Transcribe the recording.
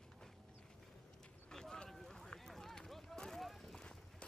Electronic warfare.